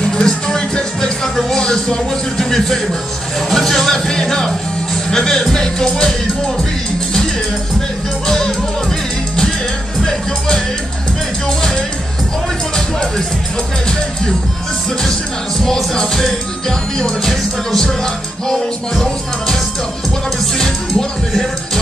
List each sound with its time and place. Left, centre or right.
0.0 s music: centre
1.6 s music: centre
2.3 s speech: centre
3.4 s music: centre
8.3 s music: centre
11.4 s music: centre
15.6 s music: centre